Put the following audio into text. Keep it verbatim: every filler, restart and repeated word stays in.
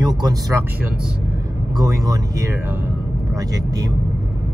New constructions going on here, uh, project team.